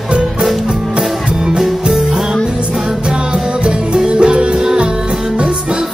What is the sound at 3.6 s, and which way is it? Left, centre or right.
Music, right.